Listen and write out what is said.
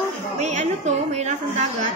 May ano to, may lasang dagat.